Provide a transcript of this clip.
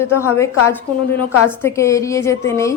যেতে হবে, কাজ কোনোদিনও কাজ থেকে এড়িয়ে যেতে নেই।